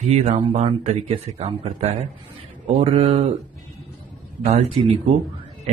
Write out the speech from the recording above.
ही रामबाण तरीके से काम करता है और दालचीनी को।